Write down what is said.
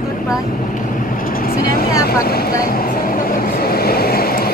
Goodbye. Siniambia hapa goodbye.